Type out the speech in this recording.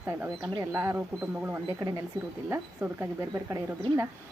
ಇದ್ದಾವೆ. ಯಾಕಂದರೆ ಎಲ್ಲರೂ ಕುಟುಂಬಗಳು ಒಂದೇ ಕಡೆ ನೆಲೆಸಿರುವುದಿಲ್ಲ. ಸೊ ಅದಕ್ಕಾಗಿ ಬೇರೆ ಬೇರೆ ಕಡೆ ಇರೋದ್ರಿಂದ.